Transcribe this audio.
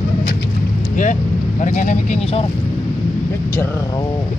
Nggih, mari ngene iki ngisor. Ya jero.